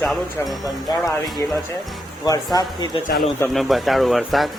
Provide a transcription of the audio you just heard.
ચાલુ છે. હવે કંટાળો આવી ગયેલો છે વરસાદથી. તો ચાલો, હું તમને બતાડું વરસાદ.